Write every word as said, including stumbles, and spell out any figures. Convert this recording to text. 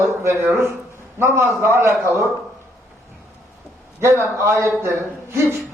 Veriyoruz. Namazla alakalı gelen ayetlerin hiç.